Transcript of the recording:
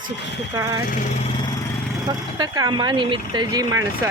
सुखसुखात. फक्त कामानिमित्त जी माणसं.